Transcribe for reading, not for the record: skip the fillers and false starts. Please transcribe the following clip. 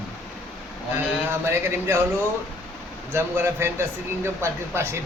আমার একাডেমিটা হলো Jamgora fantasy kingdom পার্কের পাশে।